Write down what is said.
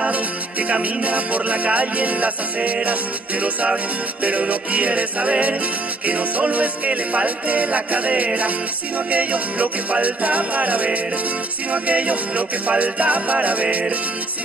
Que camina por la calle en las aceras, que lo sabe, pero no quiere saber, que no solo es que le falte la cadera, sino aquello lo que falta para ver, sino aquello lo que falta para ver.